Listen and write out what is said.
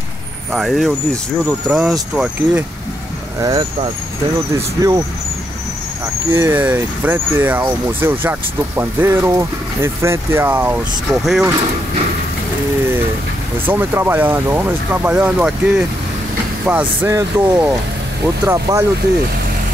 Aí o desvio do trânsito aqui, tá tendo desvio aqui em frente ao Museu Jackson do Pandeiro, em frente aos Correios, e os homens trabalhando aqui, fazendo o trabalho de